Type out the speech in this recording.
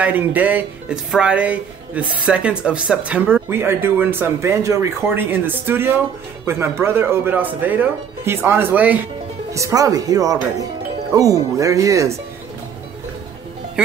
Exciting day. It's Friday, the 2nd of September. We are doing some banjo recording in the studio with my brother Obed Acevedo. He's on his way. He's probably here already. Oh, there he is.